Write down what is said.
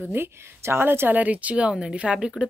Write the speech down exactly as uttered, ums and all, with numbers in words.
చాలా చాలా రిచ్గా ఉందండి. ఫ్యాబ్రిక్ కూడా.